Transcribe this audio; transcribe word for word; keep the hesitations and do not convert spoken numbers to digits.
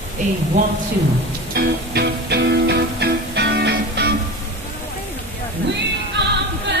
Eight, one, two. We are.